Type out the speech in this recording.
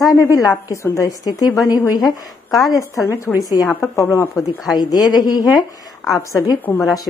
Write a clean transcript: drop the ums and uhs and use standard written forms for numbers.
में भी लाभ की सुंदर स्थिति बनी हुई है। कार्यस्थल में थोड़ी सी यहाँ पर प्रॉब्लम आपको दिखाई दे रही है। आप सभी कुंभ राशि।